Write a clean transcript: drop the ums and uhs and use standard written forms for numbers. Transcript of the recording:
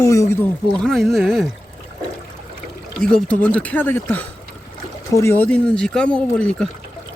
여기도 뭐가 하나 있네. 이거부터 먼저 캐야 되겠다. 돌이 어디 있는지 까먹어 버리니까.